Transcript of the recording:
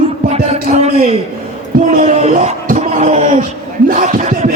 লুটপাটের কারণে 15 লক্ষ মানুষ না খেতে।